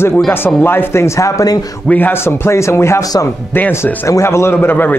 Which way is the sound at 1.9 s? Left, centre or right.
Left.